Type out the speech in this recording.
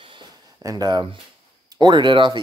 And ordered it off of